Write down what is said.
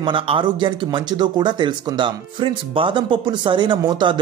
మన ఆరోగ్యానికి మంచిదో కూడా తెలుసుకుందాం. ఫ్రెండ్స్, బాదం పప్పును సరైన మోతాదు.